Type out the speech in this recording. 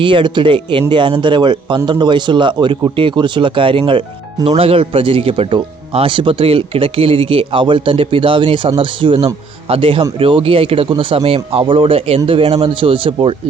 ഈ അടുത്തിടെ എൻ്റെ അനന്തരവൾ 12 വയസ്സുള്ള ഒരു കുട്ടിയെക്കുറിച്ചുള്ള കാര്യങ്ങൾ നുണകൾ പ്രചരിക്കപ്പെട്ടു. ആശുപത്രിയിൽ കിടക്കയിലിരിക്കെ അവൾ തൻ്റെ പിതാവിനെ സന്ദർശിച്ചുവെന്നും അദ്ദേഹം രോഗിയായി കിടക്കുന്ന സമയം അവളോട് എന്ത് വേണമെന്ന് ചോദിച്ചപ്പോൾ.